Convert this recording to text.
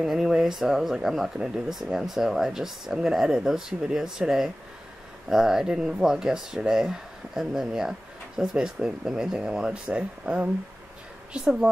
Anyway, so I was like, I'm not gonna do this again, so I'm gonna edit those two videos today. I didn't vlog yesterday, and then yeah, so that's basically the main thing I wanted to say. Just have